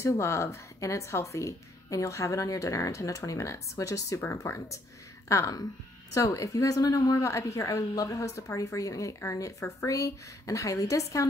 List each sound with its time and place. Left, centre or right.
0.0 s a woman's voice: left